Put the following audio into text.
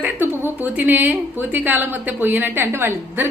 పువ్వు పూతినే పూతి కాలం వస్తే పొయ్యినంటే, అంటే వాళ్ళిద్దరు.